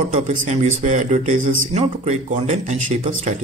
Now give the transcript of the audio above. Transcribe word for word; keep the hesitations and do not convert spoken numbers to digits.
Hot Topics can be used by advertisers in order to create content and shape up strategy.